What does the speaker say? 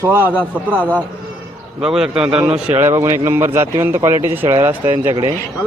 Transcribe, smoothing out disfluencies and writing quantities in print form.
16,000, 17,000. बघू शकता मित्रांनो, शेळ्या बघून एक नंबर जातीवंत क्वालिटीच्या शेळ्या असतात यांच्याकडे.